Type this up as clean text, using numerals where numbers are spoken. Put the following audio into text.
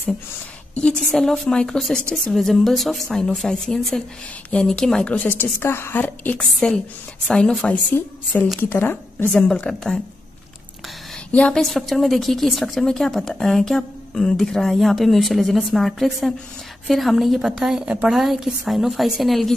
Each cell of Microcystis resembles of cyanophycean cell, यानी कि Microcystis का हर एक cell cyanophyceae cell की तरह रिजेंबल करता है। यहाँ पे स्ट्रक्चर में देखिए कि स्ट्रक्चर में क्या दिख रहा है। यहाँ पे म्यूसिलेजिनस मैट्रिक्स है। फिर हमने ये पढ़ा है कि साइनोफाइसियन एल्गी।